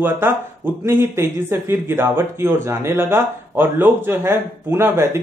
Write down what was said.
हुआ था उतनी ही तेजी से फिर गिरावट की ओर जाने लगा और लोग जो है पुनः वैदिक।